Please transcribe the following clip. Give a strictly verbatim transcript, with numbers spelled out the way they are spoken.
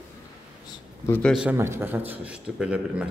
Burada isə mətbəxə çıxışdır. Belə bir mətbəx.